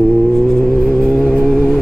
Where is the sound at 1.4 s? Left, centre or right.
Centre.